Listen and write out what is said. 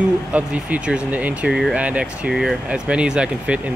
Of the features in the interior and exterior, as many as I can fit in.